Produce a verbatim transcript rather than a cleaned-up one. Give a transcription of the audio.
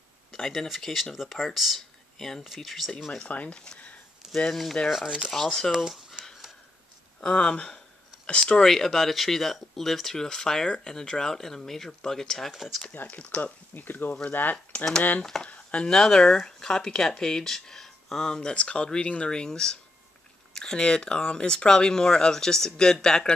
Identification of the parts and features that you might find. Then there is also um, a story about a tree that lived through a fire and a drought and a major bug attack. That's that could go, you could go over that. And then another copycat page um, that's called Reading the Rings, and it um, is probably more of just a good background.